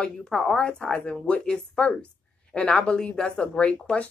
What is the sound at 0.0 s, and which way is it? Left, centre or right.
Speech, centre.